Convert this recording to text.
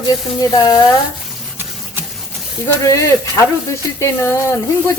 보겠습니다. 이거를 바로 드실 때는 헹구지